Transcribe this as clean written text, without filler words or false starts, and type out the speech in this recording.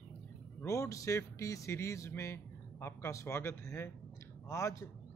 Road safety series में आपका स्वागत है। आज।